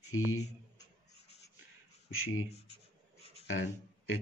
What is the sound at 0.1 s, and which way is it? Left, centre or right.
Speech, left.